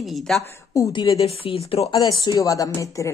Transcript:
Vita utile del filtro. Adesso io vado a mettere